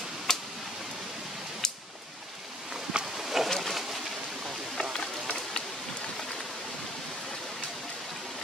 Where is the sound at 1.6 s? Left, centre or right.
Centre.